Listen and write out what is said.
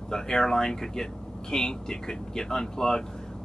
The airline could get kinked, it could get unplugged.